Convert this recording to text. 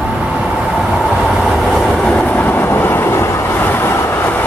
(no speech)